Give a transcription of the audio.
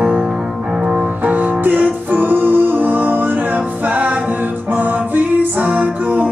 Dit voel onregverdig, maar wie sal kom?